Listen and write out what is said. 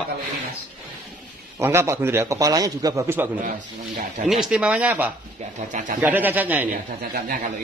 Kalau ini, Mas. Lengkap, Pak Guntur ya. Kepalanya juga bagus, Pak Guntur. Mas, enggak ada. Ini istimewanya apa? Enggak ada cacatnya. Enggak ada cacatnya ini. Enggak ada cacatnya kalau.